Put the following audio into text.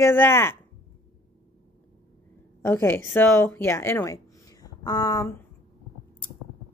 At that. Okay, so yeah, anyway.